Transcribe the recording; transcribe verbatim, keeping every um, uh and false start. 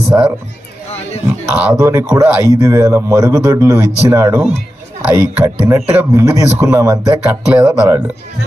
Sir, ఆదోనికి కూడా ఐదు వేల మరుగుదొడ్లు ఇచ్చినాడు, అవి కట్టినట్టుగా బిల్లు తీసుకున్నామంతే, కట్టలేదన్నారు వాళ్ళు.